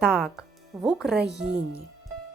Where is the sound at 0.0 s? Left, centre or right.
Centre.